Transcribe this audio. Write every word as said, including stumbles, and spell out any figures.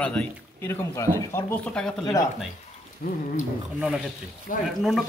যায়, এরকম করা যায়। সর্বোচ্চ টাকা তো লিমিট নাই অন্যান্য ক্ষেত্রে। ন্যূনতম।